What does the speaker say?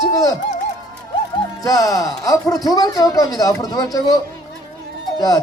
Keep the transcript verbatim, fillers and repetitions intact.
친구들. 자, 앞으로 두 발자국 갑니다. 앞으로 두 발자국. 자.